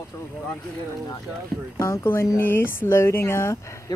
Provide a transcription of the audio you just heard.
Uncle and niece loading up.